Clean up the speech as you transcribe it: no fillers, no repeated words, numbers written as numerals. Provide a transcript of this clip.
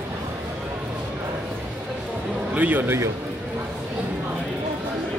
Luyo, luyo.